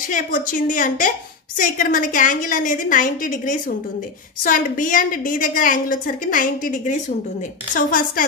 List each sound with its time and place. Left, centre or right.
0.1 s a woman's voice: left